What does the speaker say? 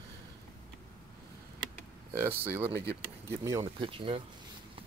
Let's see, let me get me on the picture now.